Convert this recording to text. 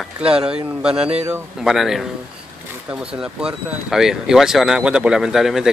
Claro, hay un bananero. Un bananero. Estamos en la puerta. Está bien. Igual se van a dar cuenta porque lamentablemente.